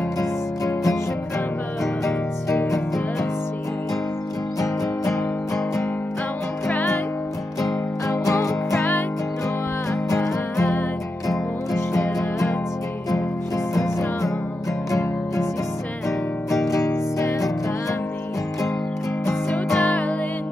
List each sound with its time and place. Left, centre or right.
0.2 s music: left
2.5 s music: left
4.6 s music: left
6.7 s music: left
8.1 s music: left
10.0 s music: left
13.7 s music: left
16.6 s music: left
19.8 s music: centre